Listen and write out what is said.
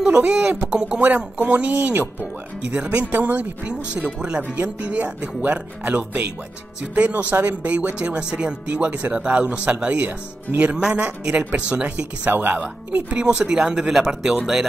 Bien, pues como eran como niños, po, weón. Y de repente a uno de mis primos se le ocurre la brillante idea de jugar a los Baywatch. Si ustedes no saben, Baywatch era una serie antigua que se trataba de unos salvavidas. Mi hermana era el personaje que se ahogaba y mis primos se tiraban desde la parte honda de la